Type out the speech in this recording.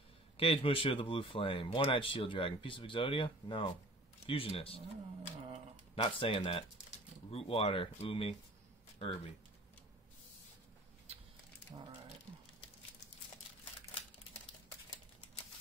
Cage Mushu of the Blue Flame. One-Eyed Shield Dragon. Piece of Exodia? No. Fusionist. Not saying that. Root Water. Umi. Irby. Alright.